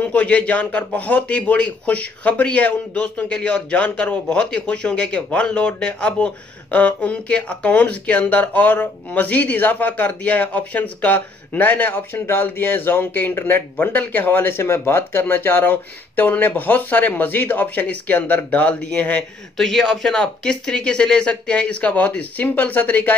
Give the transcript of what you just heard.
उनको ये जानकर बहुत ही बड़ी खुशखबरी है उन दोस्तों के लिए, और जानकर वो बहुत ही खुश होंगे कि वन लोड ने अब उनके अकाउंट्स के अंदर और मजीद इजाफा कर दिया है ऑप्शंस का, नए नए ऑप्शन डाल दिए हैं। जोंग के इंटरनेट बंडल के हवाले से मैं बात करना चाह रहा हूं, तो उन्होंने बहुत सारे मजीद ऑप्शन इसके अंदर डाल दिए हैं। तो ये ऑप्शन आप किस तरीके से ले सकते हैं, इसका बहुत ही सिंपल सा तरीका।